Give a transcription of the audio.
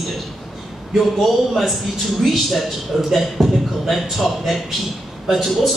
Your goal must be to reach that pinnacle, that top, that peak, but to also